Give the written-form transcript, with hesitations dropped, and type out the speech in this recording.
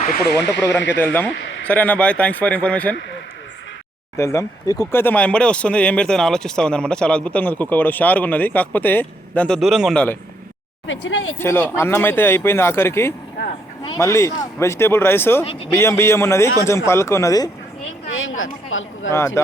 ఇప్పుడు వంట ప్రోగ్రామ్కి అయితే వెళ్దాము. సరే అన్న, bye, thanks for information. వెళ్దాం. ఈ కుక్క అయితే మా ఎంబడే వస్తుంది, ఏం పెడుతుందని ఆలోచిస్తూ ఉందన్నమాట. చాలా అద్భుతంగా ఉంది కుక్క కూడా, హుషారుగా ఉన్నది. కాకపోతే దాంతో దూరంగా ఉండాలి. చలో, అన్నం అయితే అయిపోయింది ఆఖరికి. మళ్ళీ వెజిటేబుల్ రైస్, బియ్యం బియ్యం ఉన్నది, కొంచెం పలుకు ఉన్నది. ఏం కాదు, పలుకు.